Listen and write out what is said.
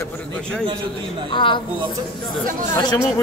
Передбачається? А чому ви